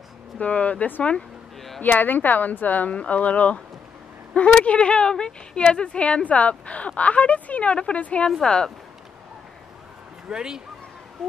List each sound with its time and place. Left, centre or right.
0.4 s speech: left
3.0 s a woman's voice: left
8.4 s a woman's voice: centre
10.3 s speech: centre